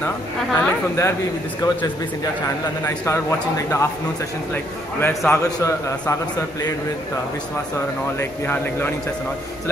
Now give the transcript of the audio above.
And like from there we discovered ChessBase India channel, and then I started watching like the afternoon sessions, like where Sagar sir played with Biswa sir and all, like we had like learning chess and all. So.